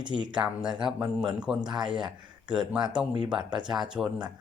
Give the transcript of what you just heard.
ธีกรรมนะครับ มันเหมือนคนไทยอ่ะเกิดมาต้องมีบัตรประชาชนน่ะ